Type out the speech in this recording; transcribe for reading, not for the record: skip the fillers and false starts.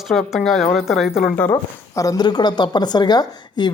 వ్యాప్తంగా ఎవరైతే రైతులు ఉంటారో వారందరూ కూడా తప్పనిసరిగా ఈ